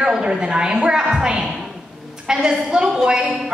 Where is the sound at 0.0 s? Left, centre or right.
Centre.